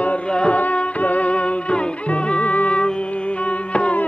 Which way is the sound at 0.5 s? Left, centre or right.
Left.